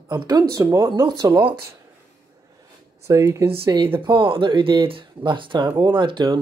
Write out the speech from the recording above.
I've done some more, not a lot. So you can see the part that we did last time, all I've done.